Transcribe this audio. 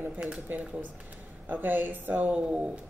The Page of Pentacles. Okay, so